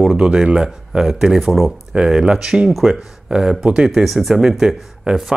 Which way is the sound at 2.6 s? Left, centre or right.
Centre.